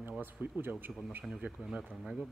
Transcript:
Miała swój udział przy podnoszeniu wieku emerytalnego.